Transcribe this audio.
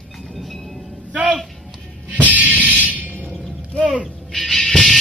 South. South.